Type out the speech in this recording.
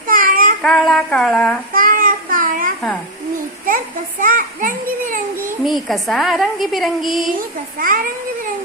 काळा. काळा काळा. काळा काळा. हा. मी तर कसा रंगीबिरंगी. मी कसा रंगीबिरंगी. मी कसा रंगीबिरंगी.